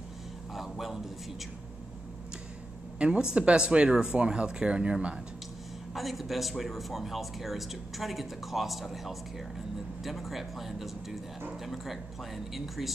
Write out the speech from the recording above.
well into the future. And what's the best way to reform healthcare in your mind? I think the best way to reform healthcare is to try to get the cost out of healthcare, and the Democrat plan doesn't do that. The Democrat plan increases